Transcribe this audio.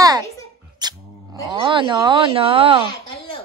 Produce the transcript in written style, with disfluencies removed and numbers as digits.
Oh, no, no.